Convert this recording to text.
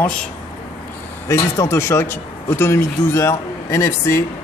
Résistante au choc, autonomie de 12 heures, NFC.